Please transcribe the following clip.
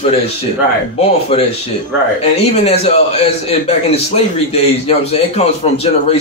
For that shit. Right. Born for that shit. Right. And even as back in the slavery days, you know what I'm saying? It comes from generation.